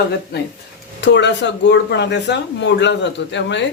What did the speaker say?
लागत नाहीत. थोडासा गोडपणा त्याचा मोडला जातो, त्यामुळे.